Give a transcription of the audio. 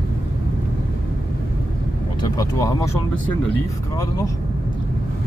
Und Temperatur haben wir schon ein bisschen, der lief gerade noch.